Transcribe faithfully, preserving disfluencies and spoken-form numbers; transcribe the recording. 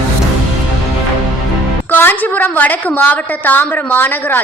காஞ்சிபுரம் வடக்கு மாவட்ட தாம்பரம் மாநகராட்சி.